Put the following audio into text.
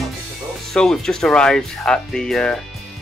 So we've just arrived at the